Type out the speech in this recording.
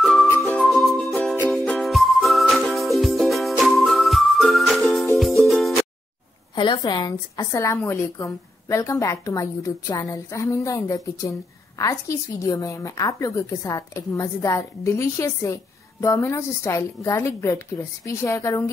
Hello friends, अस्सलाम वालेकुम। Welcome back to my YouTube channel Fahminda in the kitchen. आज की इस वीडियो में मैं आप लोगों के साथ एक मज़ेदार डिलीशियस से Domino's style garlic bread की रेसिपी शेयर करूंगी।